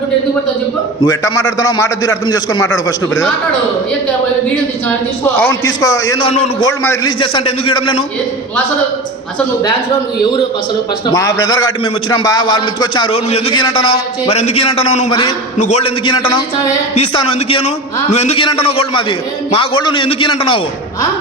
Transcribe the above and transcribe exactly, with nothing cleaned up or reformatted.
ఎందుకు పడతావు చెప్పు. నువ్వు ఎట్టా మాట్లాడుతున్నావు? మాట తీరు అర్థం చేసుకొని మాట్లాడు ఫస్ట్ బ్రదర్. మాట్లాడు. ఏ వీడియో తీసినా తీసుకో. అవును, తీసుకో. ఏందో నువ్వు నువ్వు గోల్డ్ మాది రిలీజ్ చేస్తా అంటే ఎందుకు ఇవ్వడం నేను? ఏ- నువ్వు అసలు అసలు నువ్వు బ్రాంచ్ లో నువ్వు ఎవరు అసలు ఫస్ట్? మా బ్రదర్ కాబట్టి మేము వచ్చినాం బా, వాళ్ళు మిత్తుకొచ్చారు. నువ్వు ఎందుకు ఈనంటున్నావు మరి? ఎందుకు ఈనంటున్నావు నువ్వు? మరి నువ్వు గోల్డ్ ఎందుకు ఈనంటున్నావు? తీస్తాను, ఎందుకు ఈయను? నువ్వు ఎందుకు ఈనంటున్నావు గోల్డ్ మాది? మా గోల్డ్ నువ్వు ఎందుకు ఈనంటున్నావు? ఆ?